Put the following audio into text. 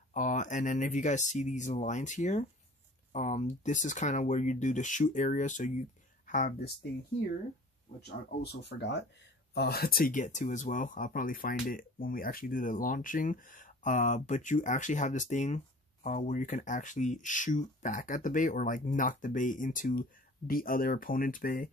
And then if you guys see these lines here, this is kind of where you do the shoot area. So you have this thing here, which I also forgot to get to as well. I'll probably find it when we actually do the launching. But you actually have this thing where you can actually shoot back at the bey or like knock the bey into the other opponent's bey.